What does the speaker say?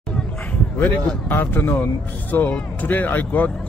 Very good afternoon. So today I got